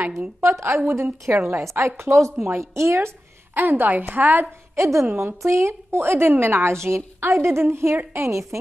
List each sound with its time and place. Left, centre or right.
0.4 s a woman's voice: right
0.7 s a woman's voice: right
3.5 s a woman's voice: right
4.7 s a woman's voice: right
5.1 s a woman's voice: right
8.2 s a woman's voice: right